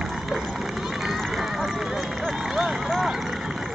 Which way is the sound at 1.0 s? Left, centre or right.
Centre.